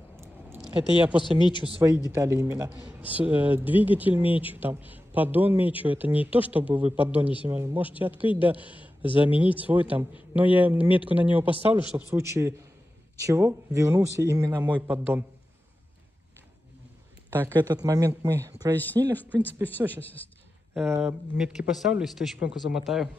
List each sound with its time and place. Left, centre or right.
0.2 s a sound: centre
1.4 s speech: centre
2.0 s a man's voice: centre
17.3 s speech: centre
20.9 s speech: centre